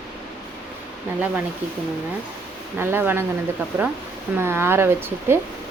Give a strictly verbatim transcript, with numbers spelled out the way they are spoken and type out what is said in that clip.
நல்லா வணக்கிக்கணுங்க. நல்லா வணங்கினதுக்கப்புறம் நம்ம ஆற வச்சுட்டு.